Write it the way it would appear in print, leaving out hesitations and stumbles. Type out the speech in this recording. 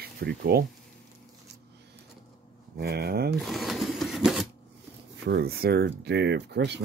Pretty cool. And for the third day of Christmas.